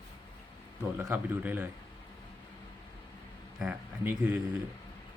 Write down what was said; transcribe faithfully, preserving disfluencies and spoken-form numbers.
โหลดแล้วเข้าไปดูได้เลย นะอันนี้คือ